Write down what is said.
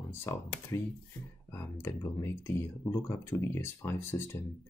1003. Then we'll make the lookup to the ES5 system.